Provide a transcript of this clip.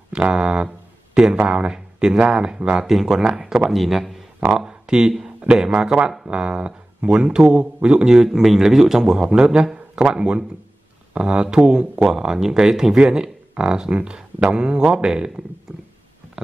Tiền vào này, tiền ra này và tiền còn lại, các bạn nhìn này. Đó, thì để mà các bạn muốn thu, ví dụ như mình lấy ví dụ trong buổi họp lớp nhé, các bạn muốn thu của những cái thành viên ấy, đóng góp để.